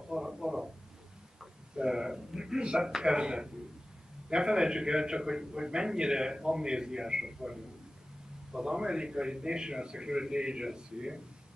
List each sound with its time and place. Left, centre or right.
0.1 s a sound: centre
1.8 s a man's voice: centre
8.5 s a man's voice: centre